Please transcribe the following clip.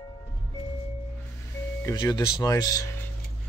Gives you this nice